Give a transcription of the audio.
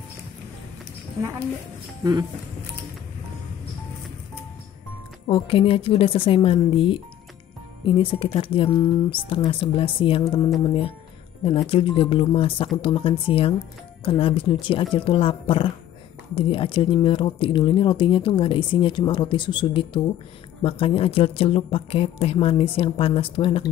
Enakan, Bu. Oke, ini Acil udah selesai mandi. Ini sekitar jam 10.30 siang teman-teman ya. Dan Acil juga belum masak untuk makan siang karena habis nyuci Acil tuh lapar. Jadi Acil nyemil roti dulu. Ini rotinya tuh nggak ada isinya, cuma roti susu gitu. Makanya Acil celup pakai teh manis yang panas tuh enak.